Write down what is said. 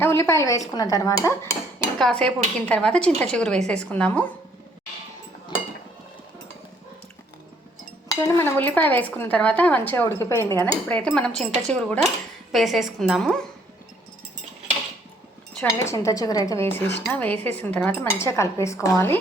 ఉల్లిపాయలు వేసుకున్న తర్వాత ఇంకాసేపు ఉడికిన తర్వాత చింత చిగురు వేసేసుకుందాము. చూడండి, మనం ఉల్లిపాయ వేసుకున్న తర్వాత మంచిగా ఉడికిపోయింది కదా. ఇప్పుడైతే మనం చింత చిగురు కూడా వేసేసుకుందాము. చూడండి, చింత చిగురు అయితే వేసేసిన తర్వాత మంచిగా కలిపేసుకోవాలి.